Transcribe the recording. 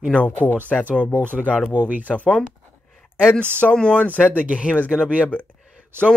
You know, of course, that's where most of the God of War leaks are from. And someone said the game is gonna be a...